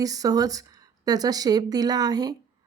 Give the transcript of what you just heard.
सहज त्याचा शेप दिला आहे.